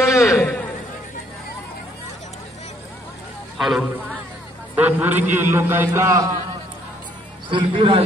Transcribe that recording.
Hello, Bhojpuri की लोक गायिका शिल्पी राज।